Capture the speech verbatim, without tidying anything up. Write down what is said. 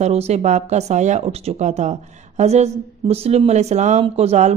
सरों से बाप का साया उठ चुका था। हज़रत मुस्लिम अलैहिस्सलाम को ज़ालिम।